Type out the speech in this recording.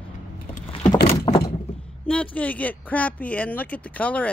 Now it's going to get crappy, and look at the color.